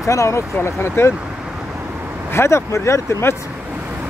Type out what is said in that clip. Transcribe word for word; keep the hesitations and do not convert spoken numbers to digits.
سنة ونص ولا سنتين، هدف من رياده المسح.